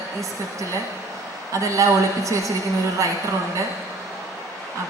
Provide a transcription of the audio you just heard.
ഈ സ്ക്രിപ്റ്റിൽ. അതെല്ലാം ഒളിപ്പിച്ച് വെച്ചിരിക്കുന്ന ഒരു റൈറ്ററുണ്ട്.